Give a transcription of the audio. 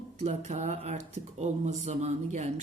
Mutlaka artık olma zamanı gelmiş.